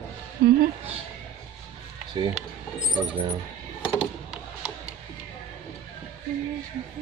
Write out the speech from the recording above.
See? Goes down.